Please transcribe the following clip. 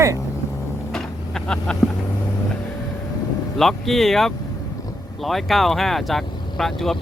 ล็อกกี้ครับ 195 จากประจวบ